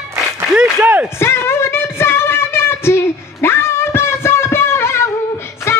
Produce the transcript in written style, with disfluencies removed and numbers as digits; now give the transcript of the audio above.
DJ! Sɛ wonim sɛ w'ani agye na wopɛ sɛ obiara hu sɛ.